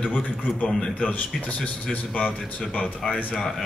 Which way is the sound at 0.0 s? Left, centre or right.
Left.